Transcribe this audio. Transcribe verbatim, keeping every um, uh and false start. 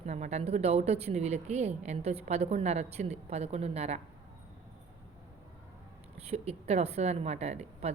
అనమాట. అందుకు డౌట్ వచ్చింది వీళ్ళకి. ఎంత వచ్చి పదకొండున్నర వచ్చింది, పదకొండున్నర ఇక్కడ వస్తుంది అనమాట అది.